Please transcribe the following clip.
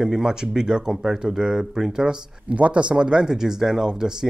Can be much bigger compared to the printers. What are some advantages then of the